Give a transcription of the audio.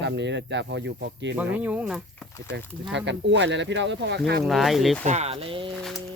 ตามนี้นะจ้าพออยู่พอกิน บ่ให้ยุงนะ แต่พากันอ้วนเลยนะพี่น้องเอ้ยเพราะว่า ยุงหลายอีหลี ป่าแล้